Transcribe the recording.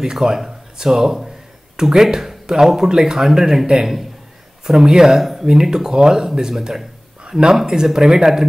Be called. So to get output like 110, from here we need to call this method. Num is a private attribute.